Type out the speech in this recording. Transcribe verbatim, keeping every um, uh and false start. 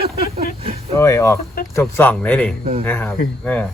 โอ้ย ออกทุกส่องเลยดินะครับเออ